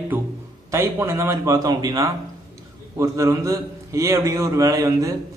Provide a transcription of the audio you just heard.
2. Type 1 எந்த மாதிரி பார்த்தோம் அப்படின்னா, ஒருத்தர் வந்து ஏ அப்படிங்கிற ஒரு வேலையை வந்து